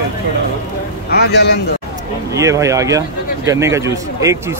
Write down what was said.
हाँ ये भाई आ गया गन्ने का जूस। एक चीज़।